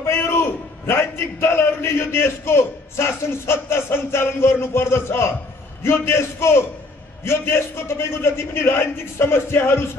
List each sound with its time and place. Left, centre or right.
0.0 s a man's voice: left